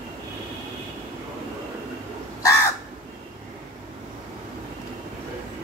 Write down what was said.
(no speech)